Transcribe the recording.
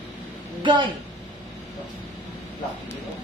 Gay! Laki.